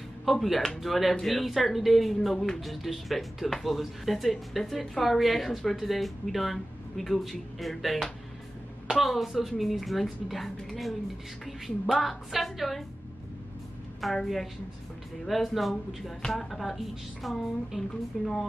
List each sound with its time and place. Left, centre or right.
0.2 s speech: centre
2.3 s speech: centre
2.6 s speech: centre
14.0 s speech: centre